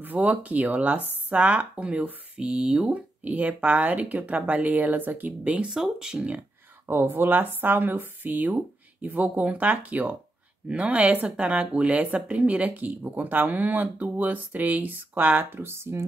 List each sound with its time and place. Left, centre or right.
0.0 s speech: right
5.7 s speech: centre
6.9 s speech: right